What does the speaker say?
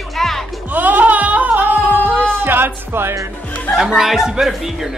You at? Oh! Shots fired. Emrys, you better be here next.